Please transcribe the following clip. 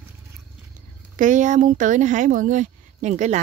Cây mùng tơi này hay mọi người, những cái lá.